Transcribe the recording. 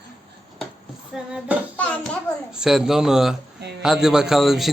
Sana da Ben de bunu. Sen de onu. Evet. Hadi bakalım. Şimdi.